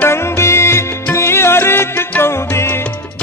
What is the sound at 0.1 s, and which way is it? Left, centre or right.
Music, left.